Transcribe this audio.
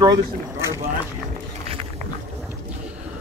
Throw this in the garbage.